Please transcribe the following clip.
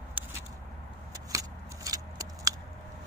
(no speech)